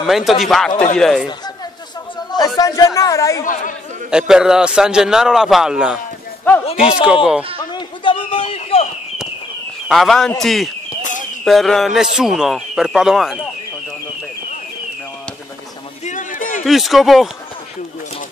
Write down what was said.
Momento di parte, direi. È San Gennaro, è per San Gennaro la palla. Piscopo. Avanti per nessuno, per Padovani. Piscopo.